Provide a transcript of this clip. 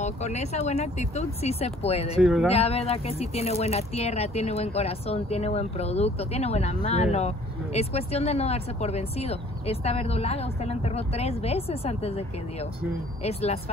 Con esa buena actitud sí se puede. Sí, ¿verdad? Ya verdad que sí tiene buena tierra, tiene buen corazón, tiene buen producto, tiene buena mano. Sí. Es cuestión de no darse por vencido. Esta verdolaga usted la enterró 3 veces antes de que dio. Sí. Es las